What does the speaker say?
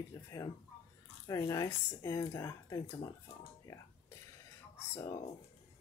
Of him. Very nice, and thanked him on the phone. Yeah. So.